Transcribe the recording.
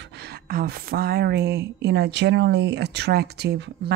fiery, you know, generally attractive.